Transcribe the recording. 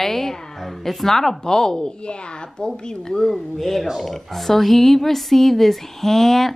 Yeah. It's not a boat. Yeah, boat be real little. So he received this hand.